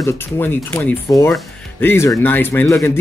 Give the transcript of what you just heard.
The 2024. These are nice, man. Look, and